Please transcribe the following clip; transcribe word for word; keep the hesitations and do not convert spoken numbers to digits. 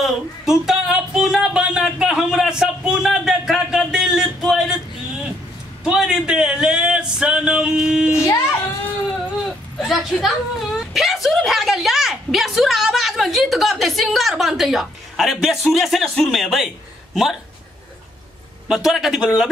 तू तो अपना बना के हमरा सपना देखा के दिल तोड़ तोड़ देले सनम। ये देखी त फेर शुरू भए गेल ये बेसुरा आवाज में गीत गबते सिंगर बनते या। अरे बेसुरे से ना सुर में अबै मर मर तोरा कथी बोलल।